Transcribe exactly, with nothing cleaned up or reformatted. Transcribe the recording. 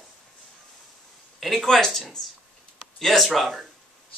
Any questions? Yes, Robert.